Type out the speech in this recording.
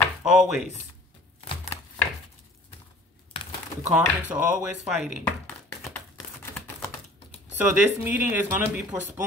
Always. The karmics are always fighting. So this meeting is going to be postponed.